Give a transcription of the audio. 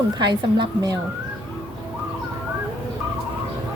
มุนไพรสำหรับแมว